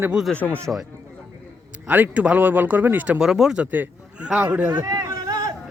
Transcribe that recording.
বুঝতে সমস্যা হয়। আর একটু ভালোভাবে বল করবেন স্টাম্প বরাবর, যাতে না উড়ে যায়।